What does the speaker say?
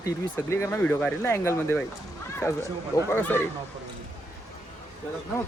तिरवी सगळी करणं व्हिडिओ काढेल ना अँगल मध्ये बाई. कसं लोक कसं आहे.